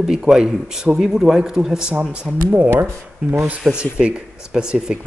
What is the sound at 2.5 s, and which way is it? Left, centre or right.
Speech, right.